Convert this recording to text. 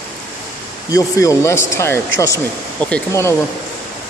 You'll feel less tired, trust me. Okay, come on over.